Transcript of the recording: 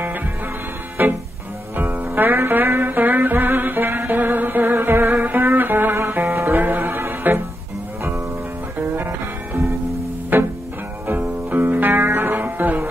(no speech)